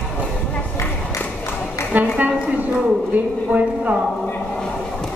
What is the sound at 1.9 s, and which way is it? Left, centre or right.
Speech, right.